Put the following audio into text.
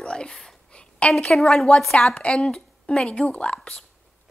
Life and can run WhatsApp and many Google apps.